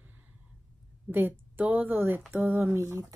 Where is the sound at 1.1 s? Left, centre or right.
Right.